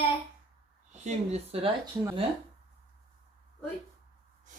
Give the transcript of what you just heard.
Şimdi sıra Çınar'ı. Oy.